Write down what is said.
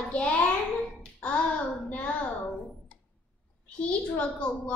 Again? Oh no. He drunk a lot.